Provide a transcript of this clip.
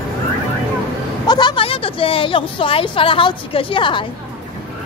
我他妈要的这用甩甩了好几个下来。